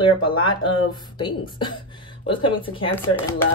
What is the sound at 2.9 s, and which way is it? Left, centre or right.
Speech, centre.